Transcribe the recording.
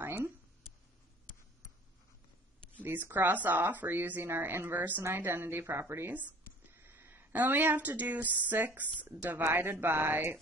These cross off. We're using our inverse and identity properties. And then we have to do 6 divided by